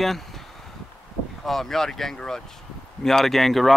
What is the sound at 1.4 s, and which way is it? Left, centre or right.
Speech, centre.